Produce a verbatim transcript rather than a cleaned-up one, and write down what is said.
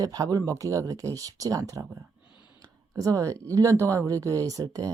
밥을 먹기가 그렇게 쉽지가 않더라고요. 그래서 일 년 동안 우리 교회에 있을 때.